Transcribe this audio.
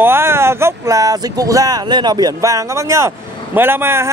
Có gốc là dịch vụ ra nên là biển vàng các bác nhá. 15A.